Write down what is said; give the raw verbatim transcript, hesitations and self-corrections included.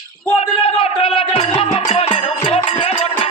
కోతిలే గొట్టల. పోలేరు. కోతిలే.